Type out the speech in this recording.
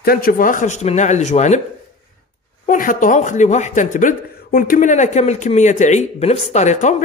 حتى تشوفوها خرجت منها على الجوانب، ونحطوها ونخليوها حتى تبرد. ونكمل أنا كامل الكمية تاعي بنفس الطريقة.